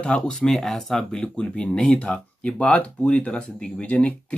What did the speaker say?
था उसमें ऐसा बिल्कुल भी नहीं था। ये बात पूरी तरह से दिग्विजय ने।